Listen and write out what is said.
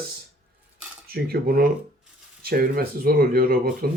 Çünkü bunu çevirmesi zor oluyor robotun.